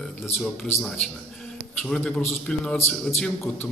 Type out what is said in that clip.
Для цього призначене. Якщо говорити про суспільну оцінку, то